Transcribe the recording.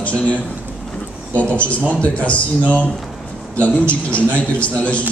Znaczenie, bo poprzez Monte Cassino dla ludzi, którzy najpierw znaleźli